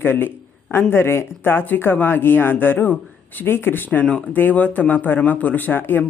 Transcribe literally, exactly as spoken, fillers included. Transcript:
ಅಂದರೆ ತಾತ್ವಿಕವಾಗಿಯಾದರೂ ಶ್ರೀಕೃಷ್ಣನು ದೇವೋತ್ತಮ ಪರಮಪುರುಷ.